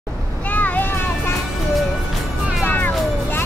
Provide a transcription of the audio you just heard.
6月30下午2。